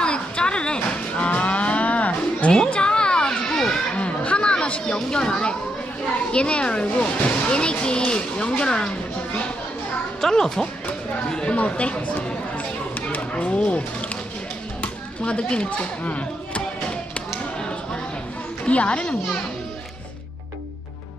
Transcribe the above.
자르래. 아. 어? 짜가지고 하나하나씩 연결하래. 얘네 열고 얘네끼리 연결하라는 거지. 잘라서? 엄마 어때? 오. 뭔가 느낌 있지? 응. 이 아래는 뭐야?